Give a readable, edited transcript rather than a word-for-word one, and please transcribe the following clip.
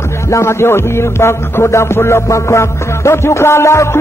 Lord, your heel back could have full up a crack. Don't you call her.